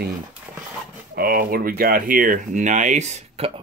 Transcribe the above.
Oh, what do we got here? Nice.